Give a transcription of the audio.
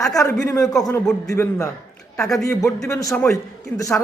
টাকার বিনিময়ে কখনো ভোট দিবেন না। টাকা দিয়ে ভোট দিবেন সাময়িক, কিন্তু সারা